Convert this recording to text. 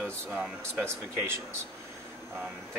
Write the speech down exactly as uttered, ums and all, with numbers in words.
Those um, specifications. Um,